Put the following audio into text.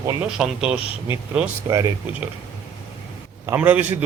পড়লো সন্তোষ মিত্র স্কোয়ারের পুজোর। আমরা বেশি।